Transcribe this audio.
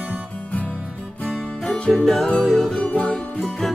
And you know you're the one who can.